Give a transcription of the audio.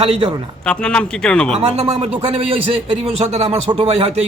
খালি ধরো না। তা আপনার নাম কি কেন বলবো? আমার নাম আমার দোকানে ভাই হয়েছে রিমন সর্দার, আমার ছোট ভাই হয়তো।